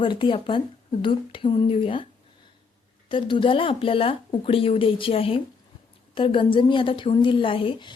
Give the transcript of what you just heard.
वरती आपण दूध ठेवून देऊया. तर दुधाला आपल्याला उकळी येऊ द्यायची आहे. तर गंज मी आता ठेवून दिलेला आहे.